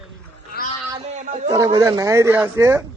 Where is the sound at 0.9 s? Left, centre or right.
Right.